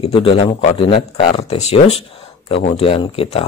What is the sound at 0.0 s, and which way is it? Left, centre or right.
Speech, centre.